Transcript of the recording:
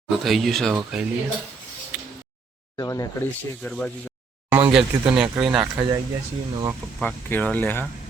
તો થઈ ગયું છે, હવે ખાઈ લઈએ. હવે નીકળી છે ઘર બાજુ. ઘેરથી તો નીકળીને આખા જ આવી ગયા છીએ ને હવે પપ્પા કેળો લે. હા.